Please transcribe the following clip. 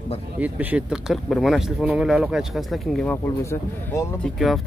77 41. Mana shu telefon nomerlar aloqaga chiqasizlar, kimga ma'qul bo'lsa. Tikka.